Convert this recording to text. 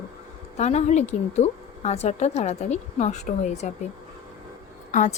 তা না হলে কিন্তু আচারটা তাড়াতাড়ি নষ্ট হয়ে যাবে।